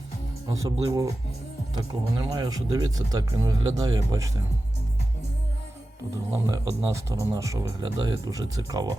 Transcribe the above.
Особливо такого немає, що дивіться, так він виглядає, бачите. Тут головне одна сторона, що виглядає дуже цікаво.